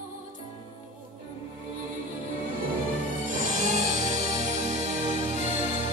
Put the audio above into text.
(no speech)